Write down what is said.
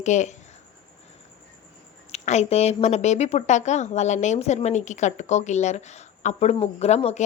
అయితే మన బేబీ పుట్టాక వాళ్ళ నేమ్ సెరమనీకి కట్టుకో కిల్లర్, అప్పుడు ముగ్గురం ఒకే.